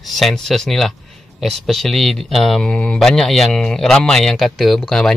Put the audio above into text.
Census ni lah. Especially banyak yang ramai yang kata, bukan banyak.